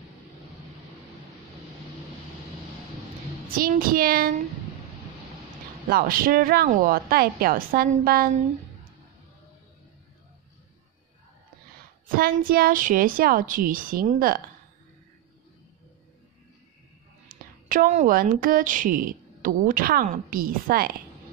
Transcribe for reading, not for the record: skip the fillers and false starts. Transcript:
今天，老师让我代表三班参加学校举行的中文歌曲独唱比赛。